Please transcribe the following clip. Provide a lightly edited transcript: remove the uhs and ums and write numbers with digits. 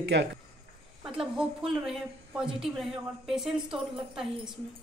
क्या मतलब होपफुल रहे, पॉजिटिव रहे और पेशेंस तो लगता ही है इसमें।